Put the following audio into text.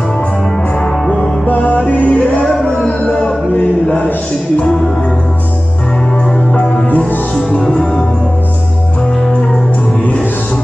Nobody ever loved me like she does. Yes, she does. Yes, she